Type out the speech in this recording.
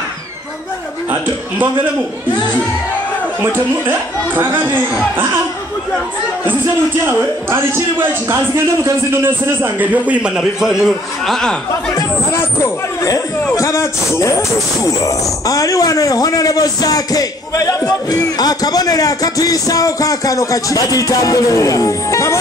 Ate mbongeremu. Mwetemu eh? Kakati. Nzize mutyawe. Kali kiri bweki. Kanzigende mugenzi ndonesere zange ebyokuyimba nabiva. Kabako. Kabako. Ali wano Honorable Zaake. Akabonero akatuyisaawo kaakano kaki. Bagiyita mbuleera.